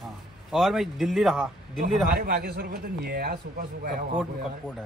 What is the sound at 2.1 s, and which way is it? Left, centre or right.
A man's voice, right.